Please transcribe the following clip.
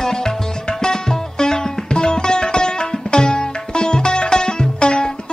(no speech)